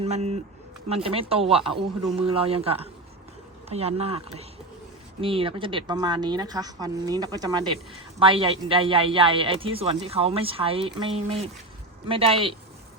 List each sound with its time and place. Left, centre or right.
0.0 s speech: right